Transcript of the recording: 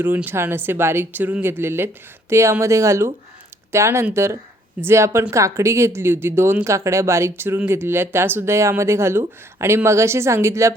चिरून छान असे बारीक चिरून घेतलेले आहेत, ते यामध्ये घालू. त्यानंतर जे आपण काकडी घेतली होती, 2 काकड्या बारीक चिरून घेतलेल्या आहेत, त्यासुद्धा यामध्ये घालू. आणि मगाशी सांगितल्या.